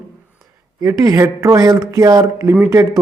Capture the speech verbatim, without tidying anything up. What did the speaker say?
এটি hetero health care limited.